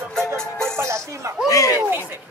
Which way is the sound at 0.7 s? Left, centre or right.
Right.